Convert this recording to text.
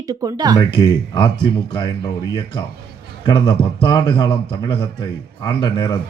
கேட்டுக்கொண்டார். இன்றைக்கு அதிமுக என்ற ஒரு இயக்கம் கடந்த 10 ஆண்டு காலம் தமிழகத்தை ஆண்ட நேரத்தில்.